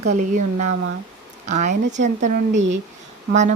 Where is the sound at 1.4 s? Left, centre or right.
Right.